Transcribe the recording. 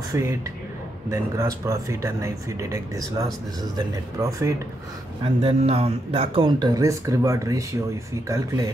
Profit, then gross profit, and if you deduct this loss, this is the net profit. And then the account risk reward ratio, if we calculate.